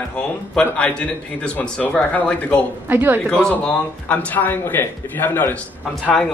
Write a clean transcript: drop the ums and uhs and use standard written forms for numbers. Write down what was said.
At home, but I didn't paint this one silver. I kind of like the gold. I do like the gold. It goes along. I'm tying, okay, if you haven't noticed, I'm tying